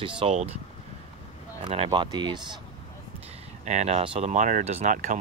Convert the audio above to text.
Sold, and then I bought these. And so the monitor does not come